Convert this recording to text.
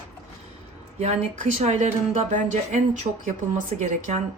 Yani kış aylarında bence en çok yapılması gereken